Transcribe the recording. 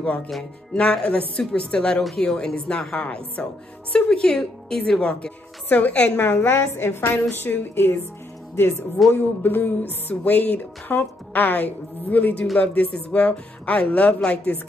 Walk in. Not a super stiletto heel, and it's not high. So super cute, easy to walk in. So, and my last and final shoe is this royal blue suede pump. I really do love this as well. I love like this.